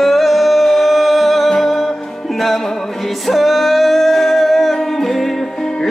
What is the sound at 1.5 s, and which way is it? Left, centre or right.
Music, centre.